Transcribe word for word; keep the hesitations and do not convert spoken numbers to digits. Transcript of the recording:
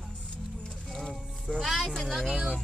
Guys, I love you.